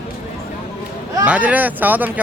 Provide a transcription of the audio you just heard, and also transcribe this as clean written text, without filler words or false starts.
ভাইদের চাওয়া দাম?